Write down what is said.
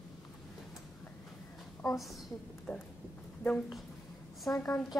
Ensuite, donc 54.